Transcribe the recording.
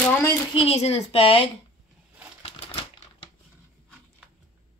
Put all my zucchinis in this bag.